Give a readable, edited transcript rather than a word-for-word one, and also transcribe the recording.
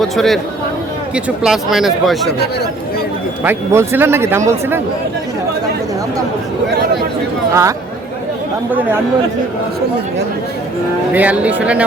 বছরের কিছু plus minus বয়স হবে। ভাই বলছিলেন নাকি দাম বলছিলেন? হ্যাঁ, 42 হলে।